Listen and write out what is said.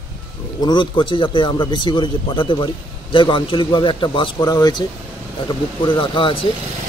অনুরোধ করছে যাতে আমরা বেশি করে যে পাঠাতে পারি। যাই হোক, আঞ্চলিকভাবে একটা বাস করা হয়েছে, একটা বুক করে রাখা আছে।